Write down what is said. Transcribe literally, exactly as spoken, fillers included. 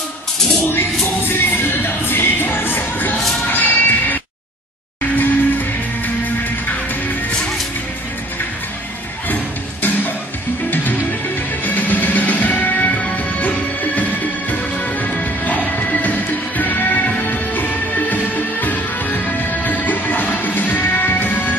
武林风起，自当气吞山河。